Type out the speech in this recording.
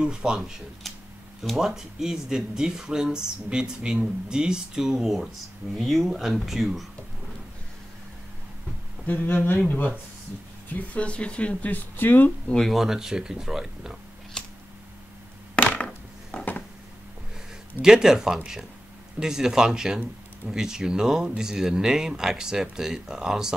Function. What is the difference between these two words, view and pure? What's the difference between these two? We want to check it right now. Getter function. This is a function which you know. This is a name, accept.